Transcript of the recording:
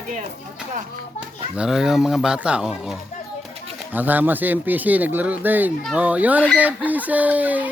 Laro yung mga bata, oh. Kasama si MPC, naglaro din. Oh, yun ang MPC!